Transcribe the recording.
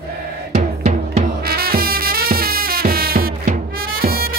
(no speech)